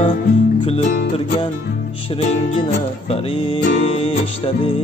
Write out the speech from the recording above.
Kulib turgan shiringina farishtadek.